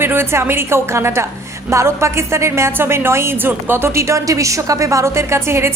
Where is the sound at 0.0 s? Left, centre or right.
Right.